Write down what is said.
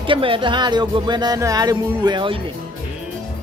Kĩmende harĩa ũguo mwena ĩno yarĩ muru heho-inĩ.